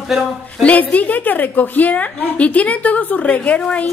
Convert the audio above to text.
Pero les dije que recogieran y tienen todo su reguero ahí.